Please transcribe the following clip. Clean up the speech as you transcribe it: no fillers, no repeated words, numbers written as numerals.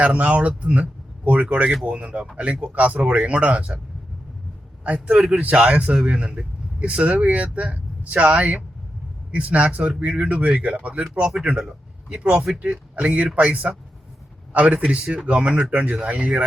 എറണാകുളത്ത് നിന്ന് കോഴിക്കോടേക്ക് പോകുന്നുണ്ടാവും, അല്ലെങ്കിൽ കാസർഗോഡേക്ക്, എങ്ങോട്ടാണെന്ന് വെച്ചാൽ എത്ര പേർക്ക് ഒരു ചായ സെർവ് ചെയ്യുന്നുണ്ട്. ഈ സെർവ് ചെയ്യാത്ത ചായയും ഈ സ്നാക്സ് അവർക്ക് വീണ്ടും വീണ്ടും ഉപയോഗിക്കുമല്ലോ. അപ്പോൾ അതിലൊരു പ്രോഫിറ്റ് ഉണ്ടല്ലോ. ഈ പ്രോഫിറ്റ് അല്ലെങ്കിൽ ഈ ഒരു പൈസ അവർ തിരിച്ച് ഗവൺമെന്റ് റിട്ടേൺ ചെയ്യുന്നു, അല്ലെങ്കിൽ.